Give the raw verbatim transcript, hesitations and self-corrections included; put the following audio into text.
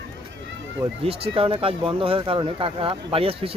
ওই বৃষ্টির কারণে কাজ বন্ধ হওয়ার কারণে কাকা বাড়ি ফিরছিল।